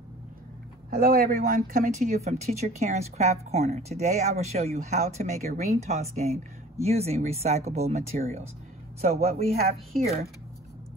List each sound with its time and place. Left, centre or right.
0.8 s speech: right